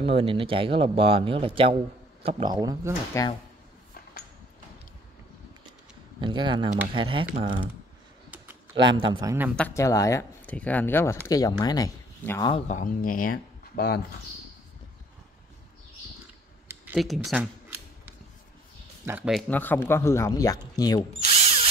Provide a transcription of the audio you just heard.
70 này nó chạy rất là bền, rất là trâu, tốc độ nó rất là cao. Nên các anh nào mà khai thác mà làm tầm khoảng 5 tấc trở lại á thì các anh rất là thích cái dòng máy này, nhỏ gọn nhẹ, bền, tiết kiệm xăng, đặc biệt nó không có hư hỏng giặt nhiều.